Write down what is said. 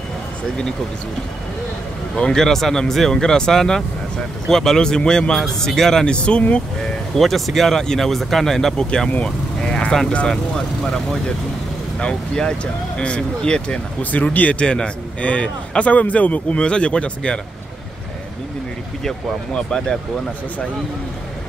Sasa hivi niko vizuri. Hongera sana mzee, hongera sana. Asante. Kuwa balozi mwema, sigara ni sumu. Kuacha sigara inawezekana endapo ukiamua. Asante sana. Unaamua tu mara moja tu na ukiacha usirudie tena. Usirudie tena. Sasa wewe mzee umewezaje kuacha sigara? Mimi nilikuja kuamua baada ya kuona sasa hii.